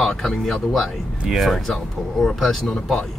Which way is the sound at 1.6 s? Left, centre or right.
Centre.